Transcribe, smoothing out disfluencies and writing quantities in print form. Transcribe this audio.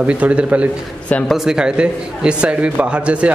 अभी थोड़ी देर पहले सैंपल्स दिखाए थे। इस साइड भी बाहर जैसे।